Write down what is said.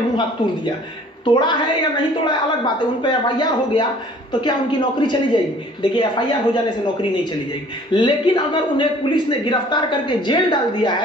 मुंह हाथ तोड़ दिया, तोड़ा है या नहीं तोड़ा है अलग बात है, उन पर एफआईआर हो गया तो क्या उनकी नौकरी चली जाएगी? देखिए, एफआईआर हो जाने से नौकरी नहीं चली जाएगी, लेकिन अगर उन्हें पुलिस ने गिरफ्तार करके जेल डाल दिया है।